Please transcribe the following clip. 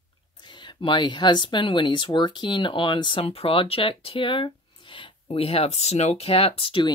My husband, when he's working on some project here, we have Snowcaps doing